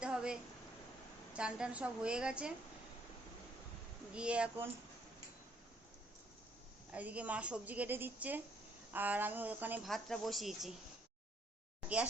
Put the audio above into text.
হবে। চান টান সব হয়ে গেছে। গিয়ে এখন এদিকে মা সবজি কেটে দিচ্ছে, আর আমি ওখানে ভাতটা বসিয়েছি। গ্যাস।